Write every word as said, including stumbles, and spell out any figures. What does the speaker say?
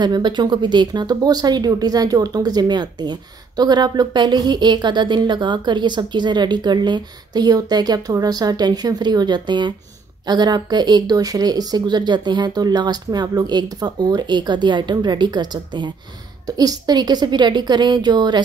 घर में बच्चों को भी देखना, तो बहुत सारी ड्यूटीज़ हैं जो औरतों के ज़िम्मे आती हैं। तो अगर आप लोग पहले ही एक आधा दिन लगा कर ये सब चीज़ें रेडी कर लें तो ये होता है कि आप थोड़ा सा टेंशन फ्री हो जाते हैं। अगर आपका एक दो अशरे इससे गुजर जाते हैं तो लास्ट में आप लोग एक दफ़ा और एक आधी आइटम रेडी कर सकते हैं। तो इस तरीके से भी रेडी करें जो।